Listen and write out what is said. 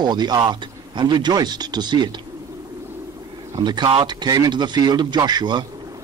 The ark and rejoiced to see it. And the cart came into the field of Joshua.